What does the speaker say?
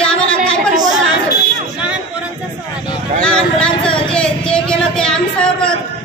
आम्हाला काय पण बोला. लहान पोरांचा सवाल आहे. लहान मुलांचं जे जे केलं ते आम्ही सर्व.